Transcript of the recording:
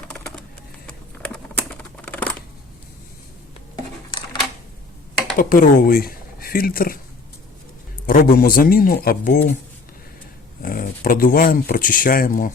Паперовий фільтр. Робимо заміну або продуваємо, прочищаємо.